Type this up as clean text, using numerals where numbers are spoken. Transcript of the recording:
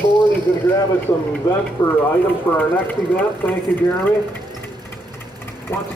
Board, he's going to grab us some items for our next event. Thank you, Jeremy. Once